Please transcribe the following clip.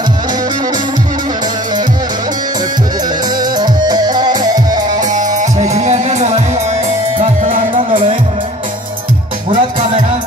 Çekimlerden dolayı, katkılarından dolayı Murat Kamera.